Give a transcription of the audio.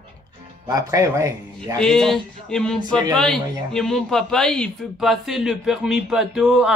Bah après, ouais, il a raison. Et mon papa, il fait passer le permis bateau.